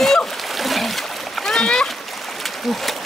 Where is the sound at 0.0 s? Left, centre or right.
Centre.